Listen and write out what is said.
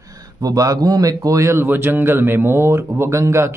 वो बागों में कोयल, वो जंगल में मोर, वो गंगा।